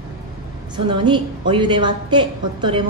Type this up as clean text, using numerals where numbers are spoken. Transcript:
その2、お湯で割ってホットレモ